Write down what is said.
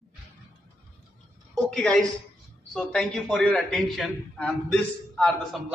Okay guys, so thank you for your attention, and these are the some.